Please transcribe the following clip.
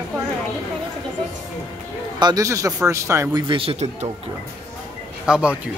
Are you planning to visit? This is the first time we visited Tokyo. How about you?